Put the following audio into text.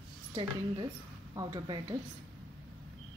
Sticking this outer petals.